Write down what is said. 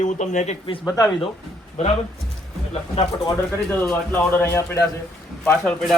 હું તમને એક એક પીસ બતાવી દઉં, બરાબર? એટલે ફટાફટ ઓર્ડર કરી દેજો. આટલા ઓર્ડર અહીંયા પડ્યા છે, પાછળ પડ્યા.